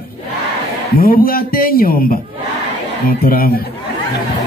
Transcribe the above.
Nobwate enyomba? Notorama.